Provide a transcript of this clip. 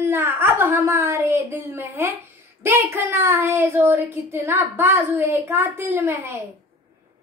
अब हमारे दिल में है, देखना है जोर कितना बाजुए कातिल में है।